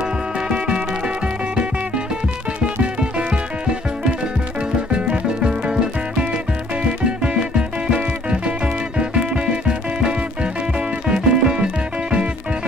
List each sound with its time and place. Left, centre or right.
0.5 s music: centre
2.8 s music: centre
4.9 s music: centre